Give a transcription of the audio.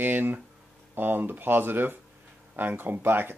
In on the positive and come back